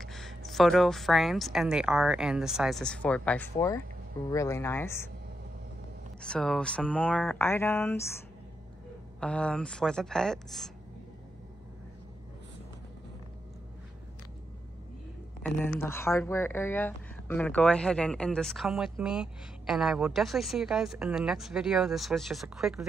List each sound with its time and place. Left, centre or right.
0.0 s speech: centre
6.2 s speech: centre
9.2 s speech: centre
15.8 s speech: centre